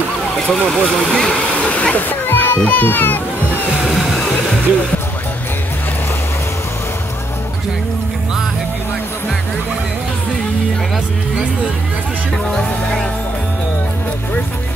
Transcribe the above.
I told my boys on dude. If not, if you like come back early, then and that's the shit. That's the badass part. The first week.